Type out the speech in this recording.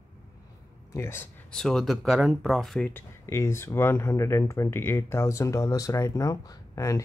Yes, so the current profit is $128,000 right now, and